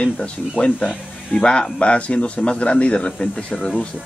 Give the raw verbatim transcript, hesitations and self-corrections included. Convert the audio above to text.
cincuenta, y va, va haciéndose más grande y de repente se reduce.